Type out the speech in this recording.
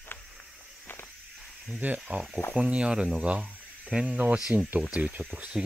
で、ここにあるのが天皇神道というちょっと不思議。